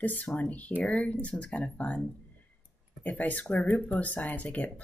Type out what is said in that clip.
This one here, this one's kind of fun. If I square root both sides, I get